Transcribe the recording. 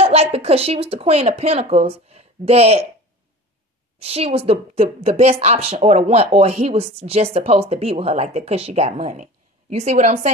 Like because she was the Queen of Pentacles that she was the best option or the one, or he was just supposed to be with her like that because she got money. You see what I'm saying?